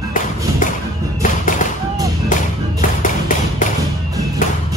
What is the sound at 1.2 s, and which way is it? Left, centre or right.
Music, left.